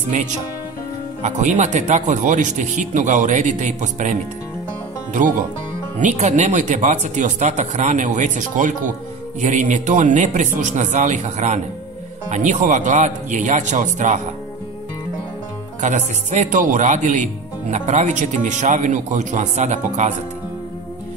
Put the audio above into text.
Smeća. Ako imate takvo dvorište, hitno ga uredite i pospremite. Drugo, nikad nemojte bacati ostatak hrane u WC školjku jer im je to nepresušna zaliha hrane, a njihova glad je jača od straha. Kada ste sve to uradili, napravit ćete mješavinu koju ću vam sada pokazati.